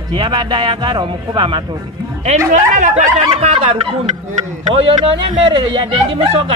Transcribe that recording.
Kyeyabadde ayagala omukuba amatooke. Ennoona bakwata 6,000. Oyo noona emmere yadde ndi Musoga.